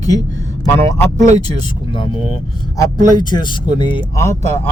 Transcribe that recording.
మనం అప్లై చేసుకుందాము. అప్లై చేసుకుని ఆ